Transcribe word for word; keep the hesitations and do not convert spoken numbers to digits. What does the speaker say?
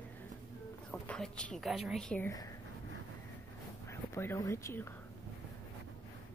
I'll put you guys right here. I hope I don't hit you.